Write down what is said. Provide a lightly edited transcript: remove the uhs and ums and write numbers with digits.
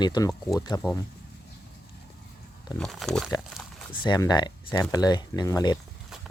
นี่ต้นมะกรูดครับผม ต้นมะกรูดก็แซมได้แซมไปเลยหนึ่งเมล็ด